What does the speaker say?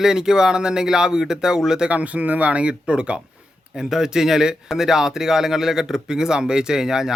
എനിക്ക് വേണമെന്നുണ്ടെങ്കിൽ ആ വീട്ടിലത്തെ ഉള്ളിലത്തെ കണക്ഷൻ വേണമെങ്കിൽ ഇട്ട് കൊടുക്കാം. എന്താ വെച്ച് കഴിഞ്ഞാൽ അന്ന് രാത്രി കാലങ്ങളിലൊക്കെ ട്രിപ്പിങ് സംഭവിച്ചു കഴിഞ്ഞാൽ.